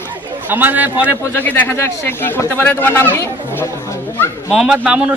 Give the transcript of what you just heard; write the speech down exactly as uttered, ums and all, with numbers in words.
আমাদের পরে প্রতিযোগী, দেখা যাক সে কি করতে পারে। তোমার নাম কি? মোহাম্মদ মামুন।